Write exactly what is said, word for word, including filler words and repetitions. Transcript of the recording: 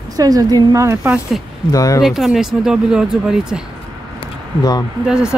Sensodyne male paste. Da, evo. Reklamne smo dobili od zubarice. Da. Da za.